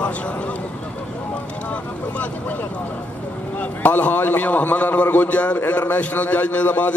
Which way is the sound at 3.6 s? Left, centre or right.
Left.